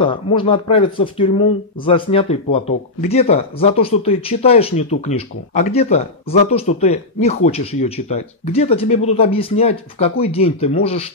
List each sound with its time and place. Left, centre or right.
0.0 s speech: centre